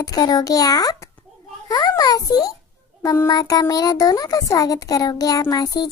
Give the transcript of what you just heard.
करोगे आप? हाँ मासी, मम्मा का मेरा दोनों का स्वागत करोगे आप मासी।